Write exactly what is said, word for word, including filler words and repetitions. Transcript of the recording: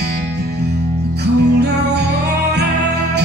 The colder water.